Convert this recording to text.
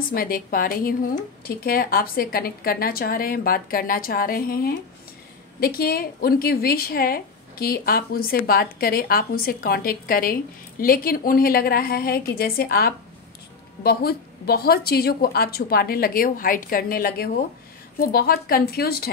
मैं देख पा रही हूँ, ठीक है, आपसे कनेक्ट करना चाह रहे हैं, बात करना चाह रहे हैं। देखिए, उनकी विश है कि आप उनसे बात करें, आप उनसे कांटेक्ट करें, लेकिन उन्हें लग रहा है कि जैसे आप बहुत बहुत चीज़ों को आप छुपाने लगे हो, हाइड करने लगे हो, वो बहुत कंफ्यूज्ड।